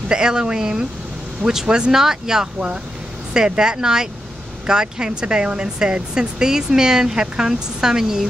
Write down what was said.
The Elohim, which was not Yahweh, said that night God came to Balaam and said, since these men have come to summon you,